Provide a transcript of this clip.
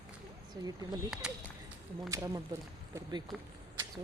So ATMಲ್ಲಿ amount draw ಮಾಡಿ ಬರಬೇಕು. So.